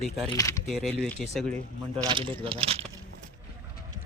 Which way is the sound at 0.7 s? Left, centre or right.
Centre.